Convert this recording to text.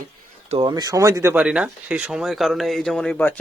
তো আমি সময় দিতে পারি না, সেই সময়ের কারণে এই যেমন এই বাচ্চা।